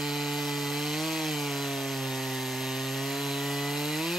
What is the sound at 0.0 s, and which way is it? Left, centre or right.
Wood, centre.